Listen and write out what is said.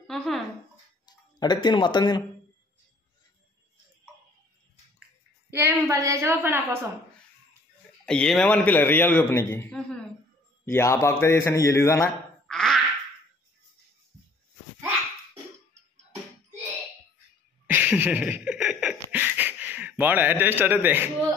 అంటే తిను, మొత్తం తిను. ఏం పని చేసావా నా కోసం? ఏమేమనిపిలే రియల్ చెప్పు నీకు. యా పాకుతో చేసాను ఎలుగుదానా? బాగున్నా టేస్ట్ అంటే.